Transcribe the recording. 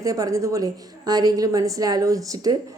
പറഞ്ഞതുപോലെ ആരെങ്കിലും മനസ്സിലാലോചിച്ചിട്ട്.